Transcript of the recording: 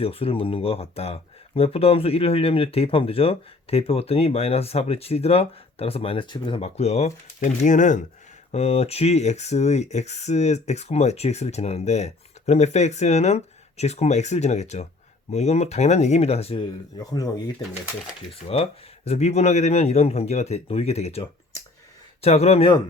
역수를 묻는 것과 같다. 그럼 f 도함수 1을 하려면 대입하면 되죠. 대입해봤더니 마이너스 4분의 7이더라. 따라서 마이너스 7분의 3 맞고요. 그 다음에 니은은 gx의 x, x, gx를 지나는데 그럼 fx는 gx, x를 지나겠죠. 뭐 이건 뭐 당연한 얘기입니다. 사실 역함수 관계이기 때문에 fx, gx가. 그래서 미분하게 되면 이런 관계가 놓이게 되겠죠. 자, 그러면.